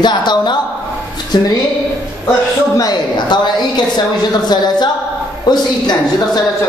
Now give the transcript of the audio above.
إذا عطاونا في التمرين احسب ما يلي، عطاونا I كتساوي جذر 3 أس 2، جذر 3.